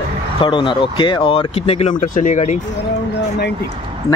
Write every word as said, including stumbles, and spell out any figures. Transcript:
Third owner, okay. और कितने kilometre चली है गाड़ी? Around ninety.